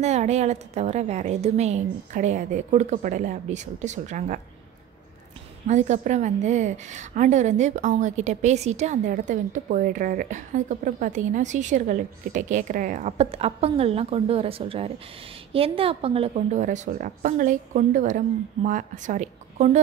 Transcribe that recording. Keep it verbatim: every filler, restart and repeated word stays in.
அடையாளத்தை தவிர வேறு எதுவுமே கிடையாது, கொடுக்கப்படலை அப்படி சொல்லிட்டு சொல்கிறாங்க. அதுக்கப்புறம் வந்து ஆண்டவர் வந்து அவங்கக்கிட்ட பேசிட்டு அந்த இடத்த விட்டு போயிடுறாரு. அதுக்கப்புறம் பார்த்தீங்கன்னா சீஷர்கள்கிட்ட கேட்குற அப்ப அப்பங்கள்லாம் கொண்டு வர சொல்கிறாரு. எந்த அப்பங்களை கொண்டு வர சொல்கிற அப்பங்களை கொண்டு வர மா சாரி கொண்டு.